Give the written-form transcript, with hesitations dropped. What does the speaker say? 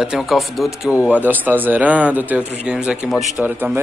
Tem o Call of Duty que o Adelson tá zerando, tem outros games aqui modo história também.